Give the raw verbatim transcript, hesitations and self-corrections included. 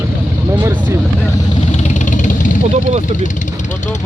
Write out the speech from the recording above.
Номер сім. Сподобалось тобі? Подобається.